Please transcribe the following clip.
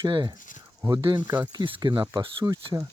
Ще годинка, кізки напасуться.